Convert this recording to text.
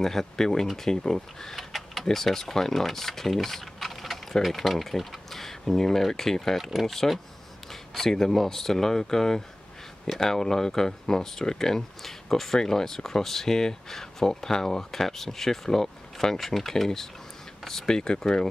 They had built-in keyboard. This has quite nice keys, very clunky. A numeric keypad also. See the Master logo, the owl logo, Master again. Got three lights across here for power, caps and shift lock, function keys, speaker grill.